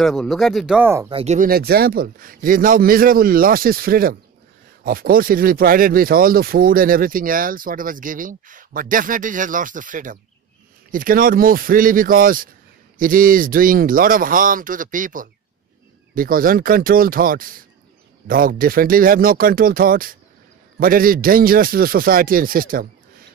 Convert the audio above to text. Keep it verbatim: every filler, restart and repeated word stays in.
Look at the dog. I give you an example. It is now miserable, lost its freedom. Of course, it will be provided with all the food and everything else, what it was giving, but definitely it has lost the freedom. It cannot move freely because it is doing a lot of harm to the people. Because uncontrolled thoughts, dog differently, we have no control thoughts, but it is dangerous to the society and system.